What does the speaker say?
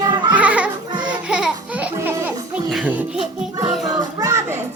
Robo Rabbit.